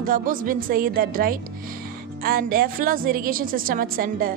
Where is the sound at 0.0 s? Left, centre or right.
Right.